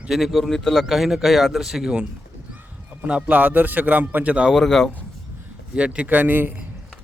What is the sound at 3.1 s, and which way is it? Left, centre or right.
Speech, right.